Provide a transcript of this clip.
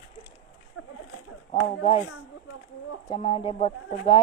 Wow, guys. Macam mana dia buat tu, guys?